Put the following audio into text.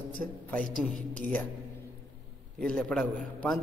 Fighting किया, ये लपड़ा हुआ है।